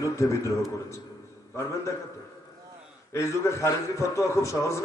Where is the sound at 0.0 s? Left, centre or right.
Left.